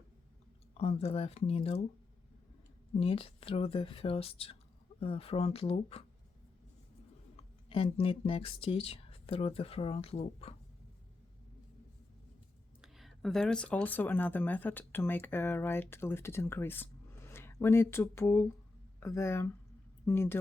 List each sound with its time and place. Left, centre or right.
0.7 s speech: left
3.0 s speech: left
7.3 s speech: left
12.8 s speech: centre